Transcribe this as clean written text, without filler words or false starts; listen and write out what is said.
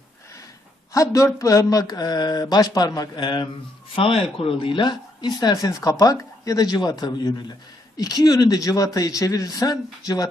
Ha dört parmak, baş parmak sağ el kuralıyla isterseniz kapak ya da cıvata yönüyle. İki yönünde cıvatayı çevirirsen cıvata.